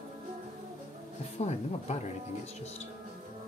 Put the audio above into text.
They're fine, they're not bad or anything, it's just.